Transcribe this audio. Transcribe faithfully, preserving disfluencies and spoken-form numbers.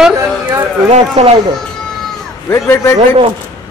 इधर अच्छा लाइट है। Wait wait wait wait.